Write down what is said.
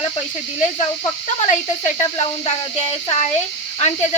पैसे दिले जाऊ, फक्त मला इथं सेटअप लावून द्यायचा आहे आणि त्याचा.